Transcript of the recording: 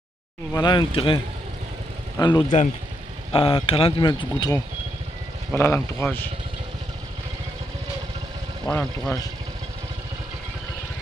Voilà un terrain, un lot d'angle à 40 mètres du goudron. Voilà l'entourage. Voilà l'entourage.